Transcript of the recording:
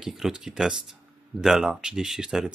Taki krótki test Della 34.